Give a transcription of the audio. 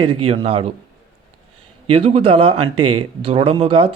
ఎరిగి ఉన్నాడు. ఎదుగుదల అంటే దృఢముగా.